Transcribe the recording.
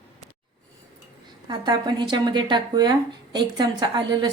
आता आपण ह्याच्यामध्ये टाकूया 1 चमचा आलं.